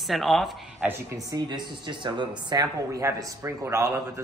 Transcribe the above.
Off. As you can see, this is just a little sample. We have it sprinkled all over the